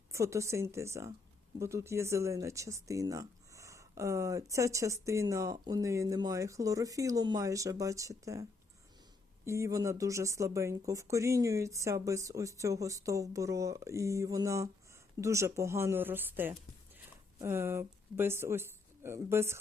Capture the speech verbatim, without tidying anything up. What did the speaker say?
Фотосинтеза, бо тут є зелена частина. Ця частина, у неї немає хлорофілу майже, бачите? І вона дуже слабенько вкорінюється без ось цього стовбуру, і вона дуже погано росте. Без ось, без.